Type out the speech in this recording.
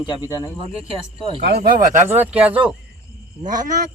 ચા પીતા નહીં? વગે ખેંચતો હશે. કાળુભાઈ, વધારે તો કહેજો. ના ના.